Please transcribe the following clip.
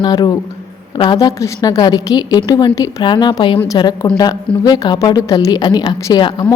రాధాకృష్ణ గారికి ఎటువంటి ప్రాణాపాయం జరగకుండా నువ్వే కాపాడు తల్లి అని అక్షయ అమ్మ.